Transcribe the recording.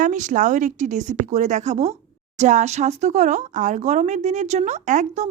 নিরামিষ লাউয়ের একটি রেসিপি করে দেখাবো, যা স্বাস্থ্যকর আর গরমের দিনের জন্য একদম।